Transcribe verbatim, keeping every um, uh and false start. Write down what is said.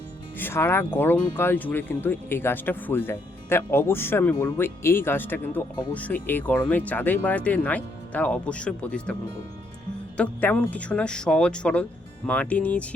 সারা গরমকাল জুড়ে কিন্তু এই গাছটা ফুল দেয়। তাই অবশ্যই আমি বলবো এই গাছটা কিন্তু অবশ্যই এই গরমে যাদের বাড়িতে নাই তারা অবশ্যই প্রতিস্থাপন করুন। তো তেমন কিছু না, সহজ সরল মাটি নিয়েছি।